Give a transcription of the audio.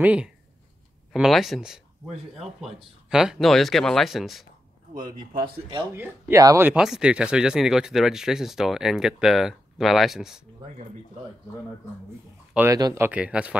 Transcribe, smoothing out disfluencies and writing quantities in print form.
Me. For my license. Where's your L plates? Huh? No, I just get my license. Well, have you passed the L yet? Yeah, I've already passed the theory test, so you just need to go to the registration store and get my license. Well, it ain't going to be today because they don't open on the weekend. Oh, they don't? Okay, that's fine.